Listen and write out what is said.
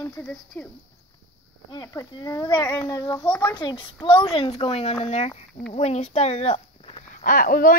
Into this tube. And it puts it into there, and there's a whole bunch of explosions going on in there when you start it up. We're going.